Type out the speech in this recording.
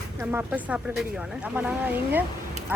நம்ம அப்போ சாப்பிட தெரியும். ஆமாம், நாங்கள் எங்கே?